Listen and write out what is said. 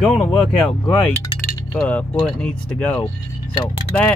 Gonna work out great for where it needs to go. So that